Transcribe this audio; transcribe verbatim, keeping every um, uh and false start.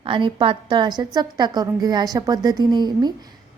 आणि पातळ अशा चकत्या करून घेऊया. अशा पद्धतीने मी.